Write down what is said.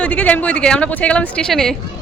ওইদিকে যাইবো ওইদিকে। আমরা পৌঁছে গেলাম স্টেশনে।